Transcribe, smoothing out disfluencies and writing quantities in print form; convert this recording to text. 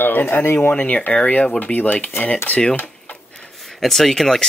And anyone in your area would be like in it too. And so you can like